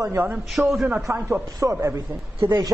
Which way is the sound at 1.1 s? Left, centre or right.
Right.